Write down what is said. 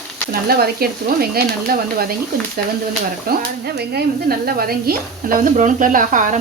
நல்லா வதக்கி எடுத்துருவோம். வெங்காயம் நல்லா வந்து வதங்கி கொஞ்சம் செவந்து வந்து வரட்டும். பாருங்க, வெங்காயம் வந்து நல்லா வதங்கி நல்லா வந்து ப்ரௌன் கலரில் ஆக.